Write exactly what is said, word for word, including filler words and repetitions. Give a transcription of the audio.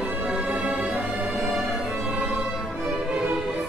(no speech)